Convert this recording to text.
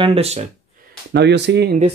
Understand? Now you see in this.